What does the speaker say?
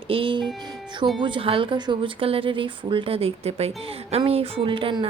এই সবুজ, হালকা সবুজ কালারের এই ফুলটা দেখতে পাই। আমি এই ফুলটার নাম।